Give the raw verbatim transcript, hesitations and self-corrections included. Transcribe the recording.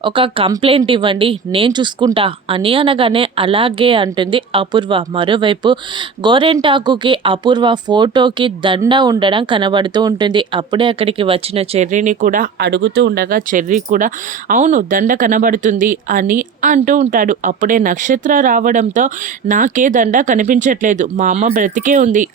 ఒక కంప్లైంట్ ఇవ్వండి, నేను చూసుకుంటా అని అనగానే అలాగే అంటుంది అపూర్వ. మరోవైపు గోరెంటాకుకి అపూర్వ ఫోటోకి దండ ఉండడం కనబడుతూ ఉంటుంది. అప్పుడే అక్కడికి వచ్చిన చెర్రీని కూడా అడుగుతూ ఉండగా చెర్రీ కూడా అవును దండ కనబడుతుంది అని అంటూ ఉంటాడు. అప్పుడే నక్షత్ర రావడంతో నాకే దండ కనిపించట్లేదు, మా అమ్మ బ్రతికే ఉంది.